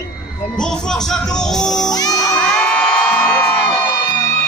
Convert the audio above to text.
Bonsoir Châteauroux.